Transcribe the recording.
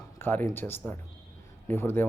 కార్యం చేస్తాడు. నీ హృదయం.